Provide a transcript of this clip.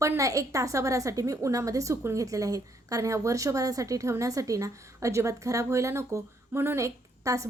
पण ना एक तासाभरासाठी मी उन्हामध्ये सुकून घेतलेले आहेत, कारण ह्या वर्षभरासाठी ठेवण्यासाठी ना अजिबात खराब व्हायला नको म्हणून एक तास.